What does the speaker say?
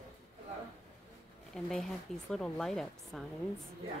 And they have these little light up signs.